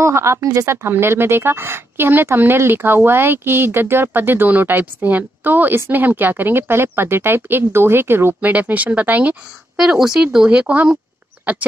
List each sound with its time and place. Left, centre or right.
0.0 s a woman's voice: right
9.8 s speech: centre